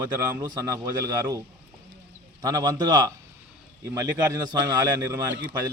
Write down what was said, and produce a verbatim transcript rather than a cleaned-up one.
మోతరాములు సన్నా భోజల్ గారు తన వంతుగా ఈ మల్లికార్జున స్వామి ఆలయ నిర్మాణానికి పది.